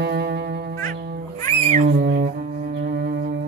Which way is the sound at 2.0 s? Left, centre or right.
Right.